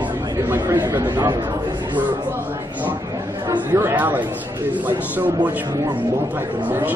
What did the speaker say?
And my friends who read the novel, where your Alex is like so much more multi-dimensional.